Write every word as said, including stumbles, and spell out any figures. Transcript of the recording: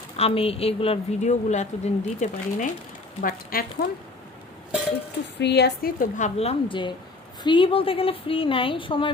আমি এগুলোর ভিডিওগুলো এতদিন দিতে পারি নাই, বাট এখন একটু ফ্রি আছি, তো ভাবলাম যে ফ্রি বলতে গেলে ফ্রি নাই, সময়।